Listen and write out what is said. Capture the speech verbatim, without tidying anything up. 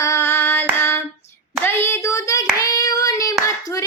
आला. दही दूध घेऊन मथुरे.